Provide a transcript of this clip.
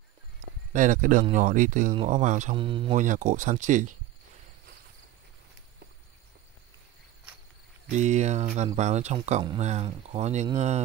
Đây là cái đường nhỏ đi từ ngõ vào trong ngôi nhà cổ Sán Chỉ. Đi gần vào trong cổng là có những.